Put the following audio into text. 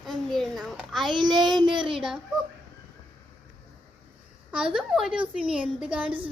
എന്തിടണം? Eyeliner ഇടാം. അതും ഒരു ദിവസം ഇനി എന്ത് കാണിച്ചു.